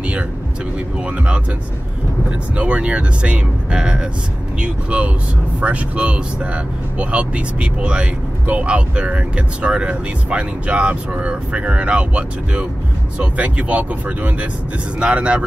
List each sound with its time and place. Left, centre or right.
1.1 s speech: centre
2.5 s speech: centre